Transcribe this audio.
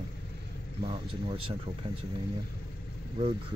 Mountains in north central Pennsylvania. Road crew.